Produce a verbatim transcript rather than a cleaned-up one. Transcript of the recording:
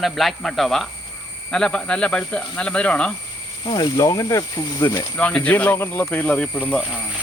Black മട്ടോവ നല്ല പ- നല്ല പഴുത്ത് നല്ല മധുരമാണോ? ആ, ലോങ്ങിന്റെ ഇത് തന്നെ. ലോങ്ങിന്റെ. ഫിജിയൻ ലോങ് എന്നുള്ള പേരിൽ അറിയപ്പെടുന്ന.